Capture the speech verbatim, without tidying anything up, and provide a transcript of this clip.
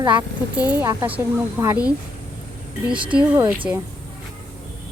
রাত থেকেই আকাশের মুখ ভারী, বৃষ্টিও হয়েছে।